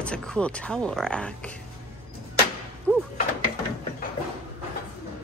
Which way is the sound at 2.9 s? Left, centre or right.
Centre.